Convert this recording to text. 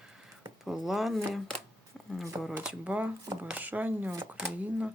Плани, боротьба, бажання, Україна.